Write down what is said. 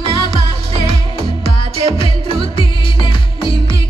Mea bate, bate pentru tine, nimic.